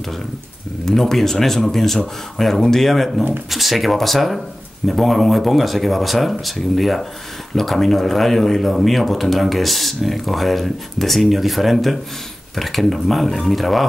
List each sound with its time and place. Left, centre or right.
0.8 s speech: centre